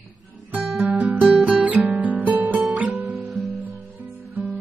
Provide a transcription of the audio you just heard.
(no speech)